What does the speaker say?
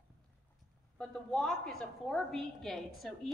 But the walk is a 4-beat gait, so